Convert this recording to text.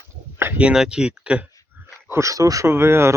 І не тільки. Хочу, щоб ви.